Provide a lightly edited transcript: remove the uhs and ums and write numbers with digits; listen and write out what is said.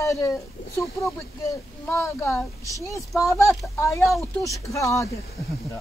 Suprug moga s njim spavat, a ja u tuš kader.